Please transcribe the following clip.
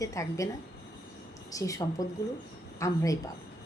থাকবে না, সেই সম্পদগুলো আমরাই পাব।